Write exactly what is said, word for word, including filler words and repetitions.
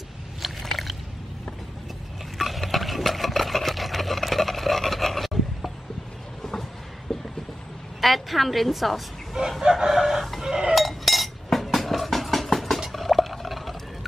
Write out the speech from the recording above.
Add tamarind sauce.